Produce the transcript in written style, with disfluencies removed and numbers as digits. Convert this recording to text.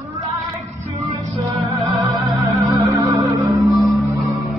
Rags to riches.